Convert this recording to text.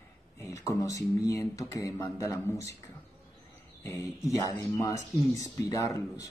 el conocimiento que demanda la música y además inspirarlos.